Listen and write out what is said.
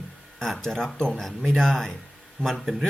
อาจจะรับตรงนั้นไม่ได้ มันเป็นเรื่อง